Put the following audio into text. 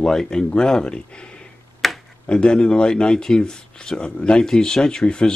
Light and gravity. And then in the late 19th century,